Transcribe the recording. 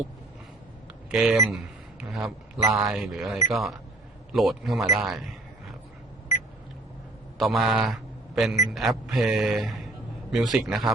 เกมนะครับ Line หรืออะไรก็โหลดเข้ามาได้นะครับ ต่อมาเป็นแอป Play Music นะครับ